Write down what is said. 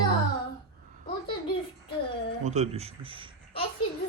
Bu da düştü. O da düşmüş. Hepsi.